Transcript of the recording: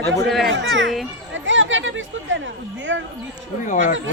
ঘুরে বেড়াচ্ছে।